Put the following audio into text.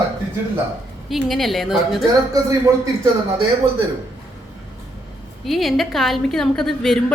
പറ്റിച്ചിട്ടില്ല. ഈ ഇങ്ങനെയല്ലേ എറിഞ്ഞത്? പറ്റിച്ചതൊക്കെ ശ്രീമോൾ തിരിച്ചു തരണം, അതേപോലെ തരും. ഈ എന്റെ കാൽമിക്ക് നമുക്കത് വരുമ്പോൾ.